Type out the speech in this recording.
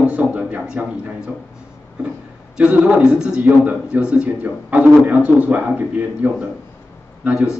送人两相宜那一种。就是如果你是自己用的，你就4900；啊，如果你要做出来要给别人用的，那就是。